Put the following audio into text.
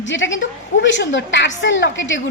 যেটা কিন্তু খুবই সুন্দর টার্সেল লকেট।